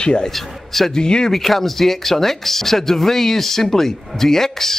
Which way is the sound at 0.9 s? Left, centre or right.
Left.